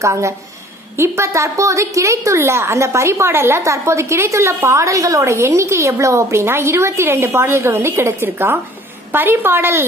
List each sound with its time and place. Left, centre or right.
0.0 s a woman's voice: right